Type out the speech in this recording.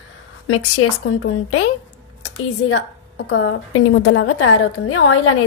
Mix చేసుకుంటుంటే ఈజీగా ఒక పిండి ముద్దలాగా తయారవుతుంది. ఆయిల్ అనేది.